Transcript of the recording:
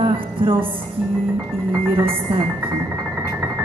Troski i rozterki.